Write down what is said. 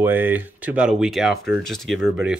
Away to about a week after, just to give everybody a